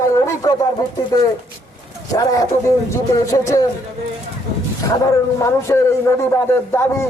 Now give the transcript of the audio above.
অভিজ্ঞতার ভিত্তিতে যারা এতদিন জিতে এসেছেন, সাধারণ মানুষের এই নদী বাঁধের দাবি।